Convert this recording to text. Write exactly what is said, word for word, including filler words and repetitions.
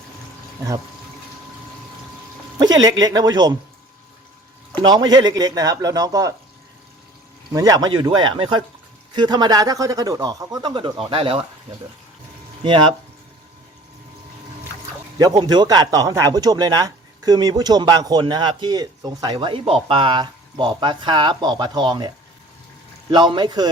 นะครับ ไม่ใช่เล็กๆนะผู้ชม น้องไม่ใช่เล็ก ๆ นะครับ แล้วน้องก็ เหมือนอยากมาอยู่ด้วยอ่ะไม่ค่อยคือธรรมดาถ้าเขาจะกระโดดออกเขาก็ต้องกระโดดออกได้แล้วอ่ะเดี๋ยวเดี๋ยว นี่ครับ เดี๋ยวผมถือโอกาสตอบคำถามผู้ชมเลยนะ คือมีผู้ชมบางคนนะครับ ที่สงสัยว่าไอ้บ่อปลาบ่อปลาคาร์ฟบ่อปลาทองเนี่ย เราไม่เคย